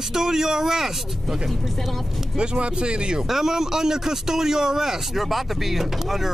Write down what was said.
Custodial arrest. Okay. Listen what I'm saying to you. I'm under custodial arrest. You're about to be under.